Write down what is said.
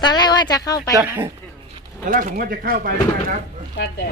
ตอนแรกว่าจะเข้าไปนะ ตอนแรกผมก็จะเข้าไปนะครับ แต่